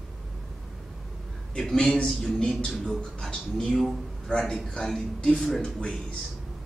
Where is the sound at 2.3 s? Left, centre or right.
Centre.